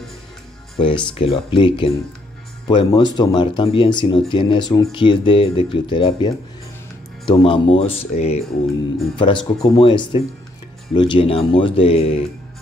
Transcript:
Pues que lo apliquen. Podemos tomar también, si no tienes un kit de crioterapia, tomamos un frasco como este, lo llenamos de